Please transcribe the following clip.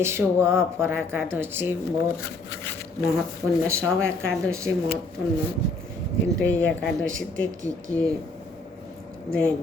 শুভ অপরা একাদশী বহুত মহত্বপূর্ণ, সব একাদশী মহত্বপূর্ণ, কিন্তু এই একাদশীতে কী কী যে।